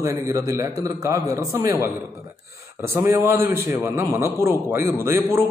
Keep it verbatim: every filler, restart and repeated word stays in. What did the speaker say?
ಇರೋದಿಲ್ಲ. ಯಾಕಂದ್ರೆ ಕಾವ್ಯ ರಸಮಯವಾಗಿರುತ್ತದೆ. ರಸಮಯವಾದ ವಿಷಯವನ್ನು ಮನಪೂರ್ವಕವಾಗಿ, ಹೃದಯಪೂರ್ವಕ.